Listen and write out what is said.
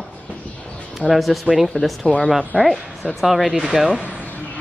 And I was just waiting for this to warm up. All right, so it's all ready to go.